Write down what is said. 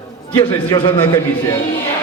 Где же уважаемая комиссия?